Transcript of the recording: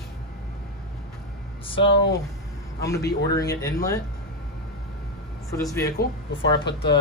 So I'm gonna be ordering an inlet for this vehicle before I put the